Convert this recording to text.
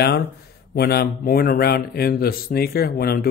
Down when I'm moving around in the sneaker, when I'm